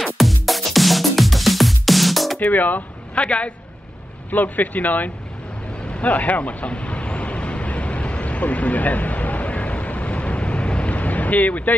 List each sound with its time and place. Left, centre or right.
0.0 s music: centre
2.5 s speech: left
3.2 s a man's voice: left
4.3 s speech: left
5.9 s vehicle: left
11.0 s a sound: left